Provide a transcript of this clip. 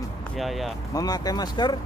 Ya, ya. Memakai masker.